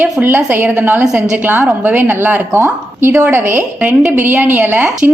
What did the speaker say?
ஃபுல்லாக செய்யறதுனாலும் செஞ்சுக்கலாம், ரொம்பவே நல்லா இருக்கும். இதோடவே 2 பிரியாணி இலை, சின்ன